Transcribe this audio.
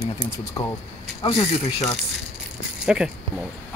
I think that's what it's called. I was gonna do 3 shots. Okay.